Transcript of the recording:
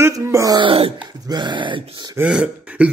It's mine! It's mine!